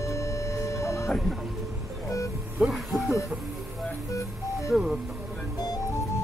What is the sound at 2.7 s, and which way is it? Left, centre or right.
Music, centre.